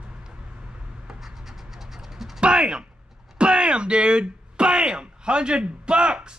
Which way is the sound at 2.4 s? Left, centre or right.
Right.